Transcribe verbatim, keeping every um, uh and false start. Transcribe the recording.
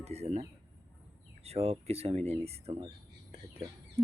দিছে না, সব কিছু আমি নিয়ে নিছি তোমার, তাই তো?